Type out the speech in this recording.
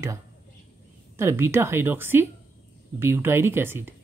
তাহলে beta hydroxy butyric acid.